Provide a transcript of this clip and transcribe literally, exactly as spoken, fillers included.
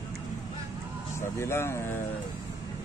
Saya bilang eh,